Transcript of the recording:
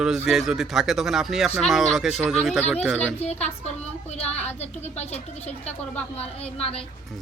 দিয়ে যদি থাকে তখন আপনি আপনার মা বাবাকে সহযোগিতা করতে পারবেন। কাজকর্ম কইরা যেটুকু পাই সেটুকু সহযোগিতা করবো আপনার এই মারে।